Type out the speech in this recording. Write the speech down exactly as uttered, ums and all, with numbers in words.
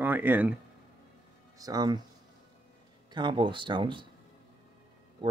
Draw in some cobblestones.